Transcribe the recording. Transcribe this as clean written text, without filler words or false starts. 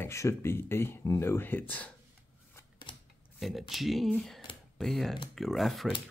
Should be a no-hit. Energy, Bear, Girafarig,